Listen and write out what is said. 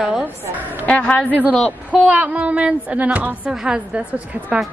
Shelves. It has these little pull-out moments, and then it also has this, which cuts back.